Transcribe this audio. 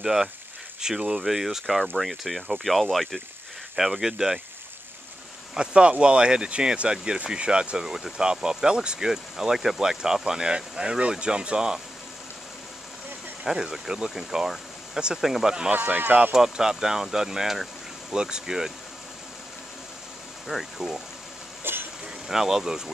Shoot a little video of this car, bring it to you. Hope you all liked it. Have a good day. I thought while I had the chance I'd get a few shots of it with the top up. That looks good. I like that black top on that. It really jumps off. That is a good looking car. That's the thing about the Mustang. Top up, top down, doesn't matter. Looks good. Very cool. And I love those wheels.